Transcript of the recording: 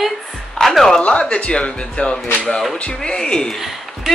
I know a lot that you haven't been telling me about. What you mean?